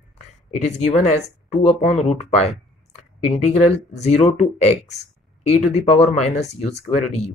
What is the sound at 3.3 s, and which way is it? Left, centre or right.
Speech, left.